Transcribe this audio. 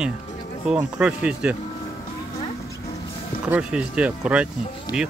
Вон, кровь везде. Кровь везде, аккуратней. Бьют.